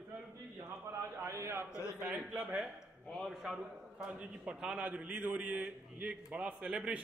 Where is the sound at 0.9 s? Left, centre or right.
Right.